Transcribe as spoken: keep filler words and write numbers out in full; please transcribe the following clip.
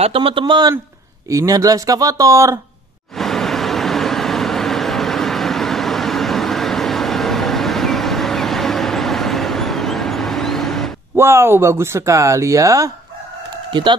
Teman-teman, ini adalah eskavator. Wow, bagus sekali ya. Kita